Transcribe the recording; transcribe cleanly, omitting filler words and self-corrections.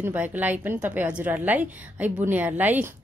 भएको लागि पनि तपाईँ हजुरहरूलाई है, बुनेहरूलाई।